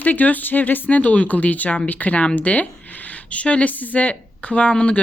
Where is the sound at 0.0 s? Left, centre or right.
Left.